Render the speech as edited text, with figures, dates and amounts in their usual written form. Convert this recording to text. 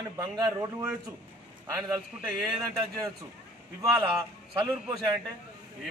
బంగారు రోడ్లు పోయొచ్చు, ఆయన తలుచుకుంటే ఏదంటే అది చేయొచ్చు. ఇవాళ సల్లూరు పోసా అంటే.